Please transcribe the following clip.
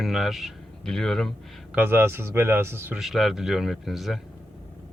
Günler diliyorum. Kazasız belasız sürüşler diliyorum hepinize.